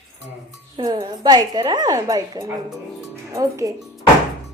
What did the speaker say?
Bye करा, bye कर. Okay.